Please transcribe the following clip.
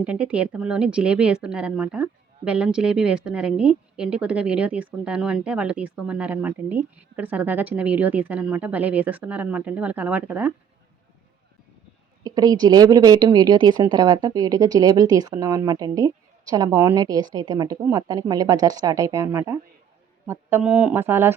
ఏంటంటే తీర్థంలోని జిలేబీ వేస్తున్నారనమాట. బెల్లం జిలేబీ వేస్తున్నారండి. ఏంటి కొద్దిగా వీడియో తీసుకుంటాను అంటే వాళ్ళు తీసుకోమన్నారనమాట అండి. ఇక్కడ సరదాగా చిన్న వీడియో తీసానమాట. భలే వేసేస్తున్నారనమాట అండి, వాళ్ళకి అలవాటు కదా. ఇక్కడ ఈ జిలేబీలు వేయటం వీడియో తీసిన తర్వాత వేడిగా జిలేబీలు తీసుకున్నాం అనమాట అండి. చాలా బాగున్నాయి టేస్ట్ అయితే మటుకు. మొత్తానికి మళ్ళీ బజార్ స్టార్ట్ అయిపోయాం అనమాట. మొత్తము మసాలా.